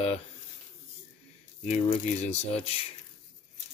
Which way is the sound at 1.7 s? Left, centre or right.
Left.